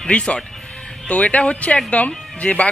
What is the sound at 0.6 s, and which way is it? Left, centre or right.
Music, left.